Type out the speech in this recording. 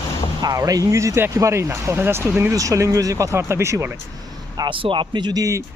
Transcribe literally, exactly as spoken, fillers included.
আর ওরা ইংরেজিতে একেবারেই না, ওরা জাস্ট ওদের নিজস্ব ল্যাঙ্গুয়েজে কথাবার্তা বেশি বলে। সো আপনি যদি